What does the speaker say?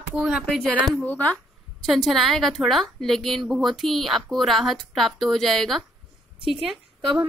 आपको यहाँ पे जलन होगा, छनछनाएगा थोड़ा, लेकिन बहुत ही आपको राहत प्राप्त हो जाएगा। ठीक है, तो अब हम।